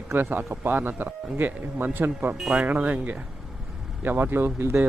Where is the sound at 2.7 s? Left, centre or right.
Right.